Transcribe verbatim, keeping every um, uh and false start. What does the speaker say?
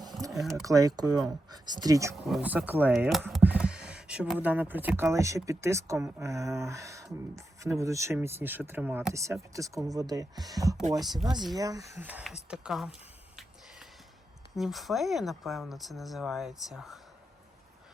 Клейкою стрічкою заклеїв, щоб вода не протікала, і ще під тиском, вони будуть ще міцніше триматися, під тиском води. Ось у нас є ось така німфея, напевно, це називається.